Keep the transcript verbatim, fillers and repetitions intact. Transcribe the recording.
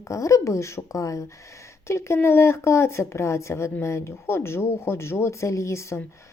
Гриби шукаю. Тільки нелегка це праця, ведмедю. Ходжу, ходжу це лісом.